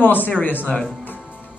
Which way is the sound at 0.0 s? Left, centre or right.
Left.